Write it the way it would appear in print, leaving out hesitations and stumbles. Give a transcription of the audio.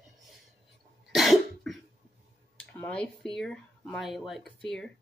My fear.